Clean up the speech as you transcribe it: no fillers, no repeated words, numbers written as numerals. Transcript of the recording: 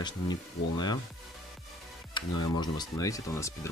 Конечно, не полная, но ее можно восстановить. Это у нас Спидер.